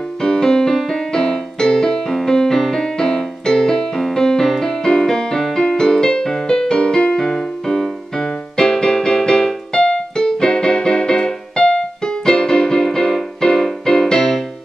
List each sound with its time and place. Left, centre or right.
0.2 s music: centre